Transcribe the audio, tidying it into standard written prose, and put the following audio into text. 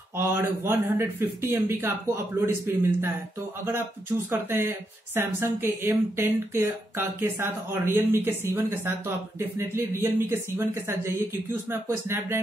और 150 MB का आपको अपलोड स्पीड मिलता है। तो अगर आप चूज करते हैं सैमसंग के M10 के साथ और Realme के C1 के साथ, तो आप डेफिनेटली Realme के C1 के साथ जाइए, क्योंकि उसमें आपको स्नैपड्रैगन।